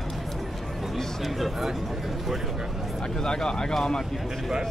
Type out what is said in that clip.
These are 40. 40, okay. Because I got all my people.